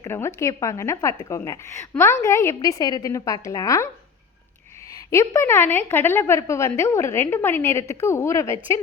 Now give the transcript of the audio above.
இருக்கிறவங்க கேட்பாங்கன்னா பார்த்துக்கோங்க. வாங்க எப்படி செய்கிறதுன்னு பார்க்கலாம். இப்போ நான் கடலைப்பருப்பு வந்து ஒரு 2 மணி நேரத்துக்கு ஊற வச்சு.